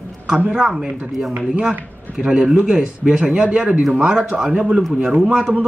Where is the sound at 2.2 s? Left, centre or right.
Centre.